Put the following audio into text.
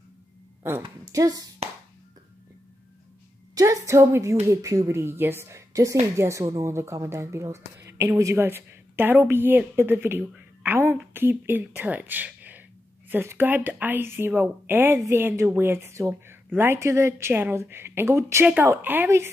Just tell me if you hit puberty. Yes. Just say yes or no in the comment down below. Anyways, you guys, that'll be it for the video. I will keep in touch. Subscribe to iZero and Xander Windstorm. Like to the channels and go check out every